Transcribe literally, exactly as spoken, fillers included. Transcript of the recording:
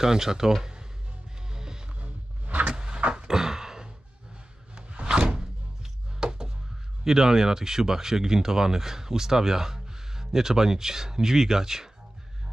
Kancza to. Idealnie na tych śrubach się gwintowanych ustawia. Nie trzeba nic dźwigać.